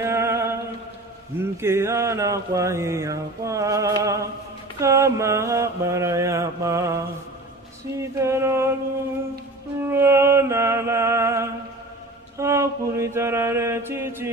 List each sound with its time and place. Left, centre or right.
0.0 s chant: centre
1.4 s mantra: centre
9.8 s a sound: centre
12.4 s mantra: centre